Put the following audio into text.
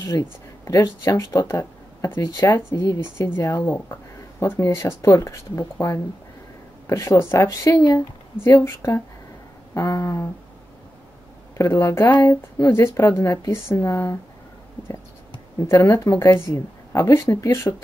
Жить, прежде чем что-то отвечать и вести диалог. Вот мне сейчас только что буквально пришло сообщение, девушка предлагает, ну, здесь, правда, написано интернет-магазин. Обычно пишут.